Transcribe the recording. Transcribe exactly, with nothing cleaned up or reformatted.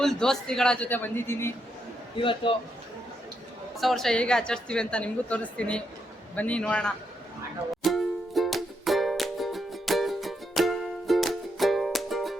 Full ದೋಸ್ತಿಗಳ ಜೊತೆ ಬಂದಿದ್ದೀನಿ ಇವತ್ತು. ಹೊಸ ವರ್ಷ ಹೇಗೆ ಆಚರಿಸ್ತೀವಿ ಅಂತ ನಿಮಗೂ ತೋರಿಸ್ತೀನಿ, ಬನ್ನಿ ನೋಡೋಣ.